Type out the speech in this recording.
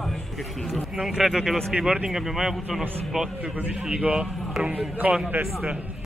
Che figo. Non credo che lo skateboarding abbia mai avuto uno spot così figo per un contest.